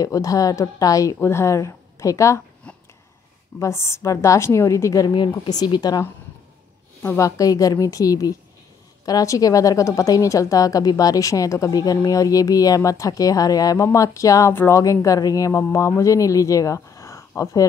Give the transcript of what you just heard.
उधर तो टाई उधर फेंका, बस बर्दाश्त नहीं हो रही थी गर्मी उनको किसी भी तरह। और वाकई गर्मी थी भी। कराची के वेदर का तो पता ही नहीं चलता, कभी बारिश है तो कभी गर्मी। और ये भी अहमद थके हारे आए, मम्मा क्या व्लॉगिंग कर रही हैं मम्मा, मुझे नहीं लीजिएगा। और फिर।